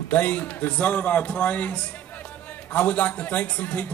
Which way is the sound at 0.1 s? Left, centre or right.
Left.